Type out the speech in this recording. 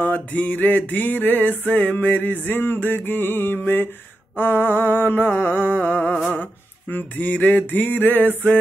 धीरे धीरे से मेरी जिंदगी में आना, धीरे धीरे से।